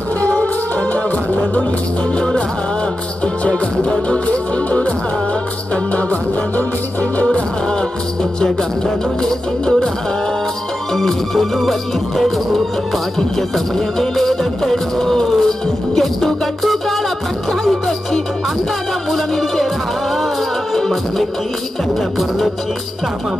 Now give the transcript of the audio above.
కన్న వాళ్ళను ఇడిసిండురా, పిచ్చగాళ్ళను చేసిండురా. కన్న వాళ్ళను ఇడిసిండురా, పిచ్చగాళ్ళను చేసిండురా. నీతులు వల్లిస్తాడు, పాటించే సమయమే లేదంటాడు. గెట్టు గట్టు కాడ పంచాయతొచ్చి అన్నదమ్ముల నిడిసేరా. మదమెక్కి కళ్ళ పొరలొచ్చి కామ.